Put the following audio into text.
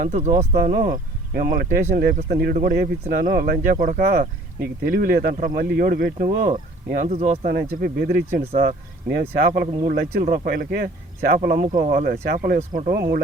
అంత చూస్తాను, మిమ్మల్ని స్టేషన్ లేపిస్తాను, నిరుడు కూడా వేయించినాను, లంజా కొడక నీకు తెలివి లేదంటారా, మళ్ళీ ఏడు పెట్టినవు, నేను అంత చూస్తానని చెప్పి బెదిరించిండు సార్. నేను చేపలకు 3 లక్షల రూపాయలకి చేపలు అమ్ముకోవాలి, చేపలు వేసుకుంటాము 3.